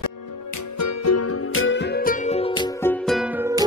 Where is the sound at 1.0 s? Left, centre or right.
Left.